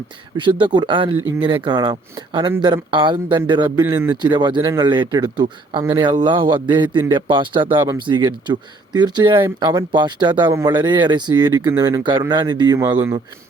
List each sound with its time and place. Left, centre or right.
0.3 s speech: right